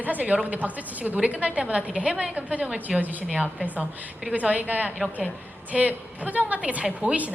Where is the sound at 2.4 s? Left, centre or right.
Right.